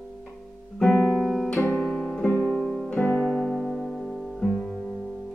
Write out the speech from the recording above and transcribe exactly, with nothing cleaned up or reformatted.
(no speech)